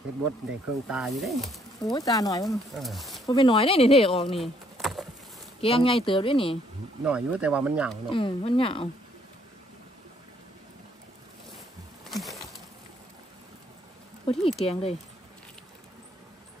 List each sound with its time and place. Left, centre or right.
0.8 s speech: centre
2.0 s speech: centre
2.4 s speech: centre
3.3 s speech: centre
4.4 s a sound: centre
5.6 s speech: left
7.1 s speech: centre
8.1 s speech: centre
12.1 s bee: centre
14.2 s speech: left